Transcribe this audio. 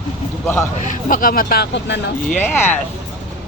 Diba? Baka matakot na, no? Yes!